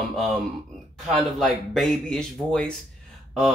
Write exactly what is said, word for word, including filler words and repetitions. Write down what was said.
Um, kind of like babyish voice.